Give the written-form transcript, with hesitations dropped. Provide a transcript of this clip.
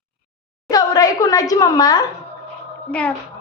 गौराई कुणाची मम्मा?